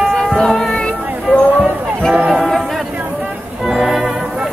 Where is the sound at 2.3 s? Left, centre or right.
Centre.